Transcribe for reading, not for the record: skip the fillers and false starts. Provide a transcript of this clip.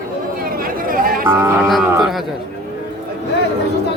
78,000।